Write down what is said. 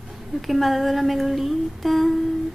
Lo que me ha dado la medulita.